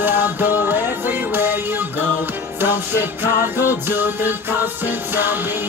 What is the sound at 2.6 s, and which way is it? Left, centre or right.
Music, right.